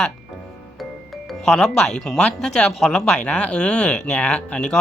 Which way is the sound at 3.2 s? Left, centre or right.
Left.